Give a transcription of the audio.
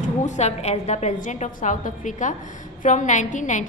Who served as the President of South Africa from 1990?